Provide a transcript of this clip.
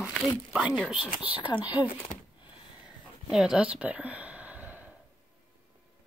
Big binder, so it's kind of heavy. There, that's better.